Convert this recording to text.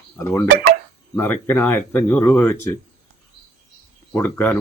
അതുകൊണ്ട് നറുക്കിന് 1500 രൂപ വെച്ച് കൊടുക്കാൻ.